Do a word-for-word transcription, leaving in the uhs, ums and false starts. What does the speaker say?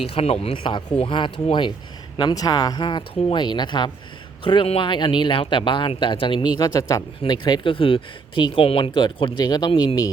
ขนมสาคูห้าถ้วย น้ำชาห้าถ้วยนะครับ เครื่องไหว้อันนี้แล้วแต่บ้านแต่อาจารย์นิมี่ก็จะจัดในเคสก็คือทีกงวันเกิดคนจีนก็ต้องมีหมี่